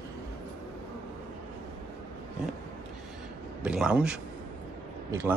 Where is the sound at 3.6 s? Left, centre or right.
Centre.